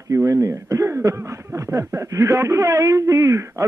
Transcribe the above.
You in there. You go crazy.